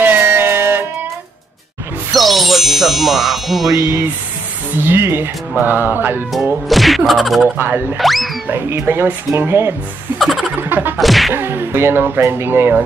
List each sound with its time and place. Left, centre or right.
0.0 s music: right
2.1 s music: centre
3.7 s speech: right
4.7 s speech: right
5.6 s a sound: right
6.7 s speech: centre
7.4 s a sound: right
8.0 s music: centre
8.5 s speech: right
10.1 s a sound: centre
10.6 s a sound: right
11.0 s speech: centre
11.3 s speech: right